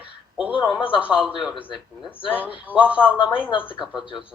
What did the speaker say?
Olur olmaz afallıyoruz hepimiz ve bu afallamayı nasıl kapatıyorsunuz?